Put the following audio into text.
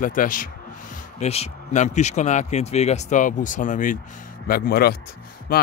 Letes, és nem kiskanálként végezte a busz, hanem így megmaradt.